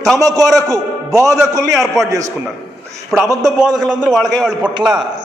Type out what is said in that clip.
తమ కొరకు బోధకుల్ని ఏర్పాటు చేసుకున్నారు. ఇప్పుడు అబద్ధ బోధకులందరూ వాళ్ళకే వాళ్ళు పుట్ల.